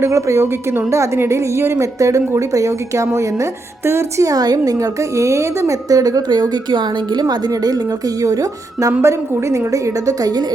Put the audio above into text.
പ്രയോഗിക്കുന്നുണ്ട്, അതിനിടയിൽ ഈ ഒരു മെത്തേഡും കൂടി പ്രയോഗിക്കാമോ എന്ന്. തീർച്ചയായും നിങ്ങൾക്ക് ഏത് മെത്തേഡുകൾ പ്രയോഗിക്കുകയാണെങ്കിലും അതിനിടയിൽ നിങ്ങൾക്ക് ഈ ഒരു നമ്പരും കൂടി നിങ്ങളുടെ ഇടത് കയ്യിൽ.